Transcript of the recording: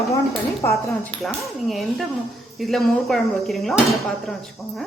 On பண்ணி பாத்திரம் வச்சுக்கலாம். நீங்கள் எந்த இதில் மோர் குழம்பு வைக்கிறீங்களோ அந்த பாத்திரம் வச்சுக்கோங்க.